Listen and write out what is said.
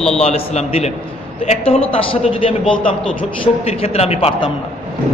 আলাইহি সাল্লাম দিলেন। তো একটা হলো তার সাথে যদি আমি বলতাম তো শক্তির ক্ষেত্রে আমি পারতাম না।